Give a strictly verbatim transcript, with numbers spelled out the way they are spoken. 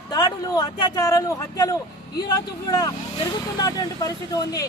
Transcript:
దాడులు, అత్యాచారాలు, హత్యలు ఈ రోజు కూడా పెరుగుతున్నటువంటి పరిస్థితి ఉంది.